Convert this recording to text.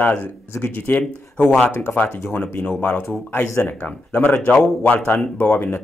ዝግጅቴ ህወሓት እንቅፋት እየሆነብኝ ነው ማለቱ አይዘነጋም። ለመረጃው ዋልታን በዋቢነት።